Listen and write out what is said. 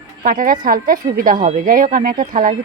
কাঁটাটা ছালতে সুবিধা হবে। যাই হোক, আমি একটা থালার।